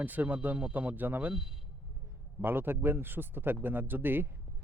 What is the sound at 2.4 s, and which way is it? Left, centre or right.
Speech, right.